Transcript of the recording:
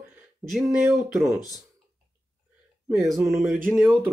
de nêutrons. Mesmo número de nêutrons.